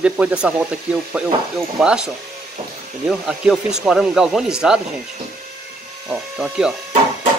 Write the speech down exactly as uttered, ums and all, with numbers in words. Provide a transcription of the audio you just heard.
Depois dessa volta aqui eu, eu, eu passo, ó, entendeu? Aqui eu fiz com arame galvanizado, gente. Ó, então aqui, ó.